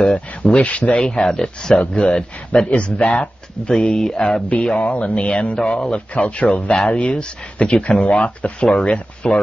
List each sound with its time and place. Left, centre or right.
0.0 s speech: left
3.7 s speech: centre
4.3 s speech: left